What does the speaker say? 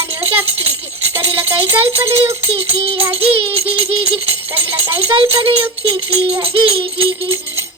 जाणीव शक्तीची, करील काही कल्पना युक्तीची, हाजी जी जी जी. करील काही कल्पना युक्तीची, हाजी जी जी जी.